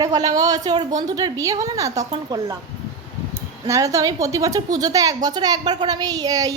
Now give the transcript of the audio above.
করলাম, ও হচ্ছে ওর বন্ধুটার বিয়ে হলো না তখন করলাম, নাহলে তো আমি প্রতি বছর পুজোতে এক বছরে একবার করে আমি।